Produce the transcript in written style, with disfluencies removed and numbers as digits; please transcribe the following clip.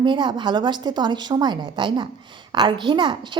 মেয়েরা ভালোবাসতে তো অনেক সময় নেয়, তাই না? আর ঘৃণা।